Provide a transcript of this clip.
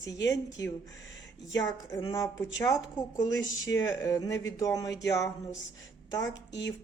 Пацієнтів як на початку, коли ще невідомий діагноз, так і в